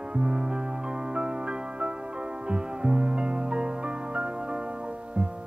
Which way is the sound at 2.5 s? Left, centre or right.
Right.